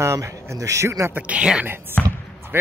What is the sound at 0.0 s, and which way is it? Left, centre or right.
Speech, right.